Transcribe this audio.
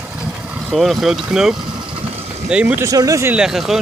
Gewoon een grote knoop. Nee, je moet er zo'n lus in leggen. Gewoon